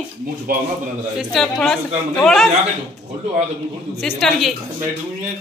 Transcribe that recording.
मुंह छुपाओ ना अपना जरा। सिस्टर थोड़ा सिस्टर ये। बैठी हुई है।